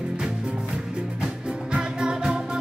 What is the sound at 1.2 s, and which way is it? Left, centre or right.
Music, centre.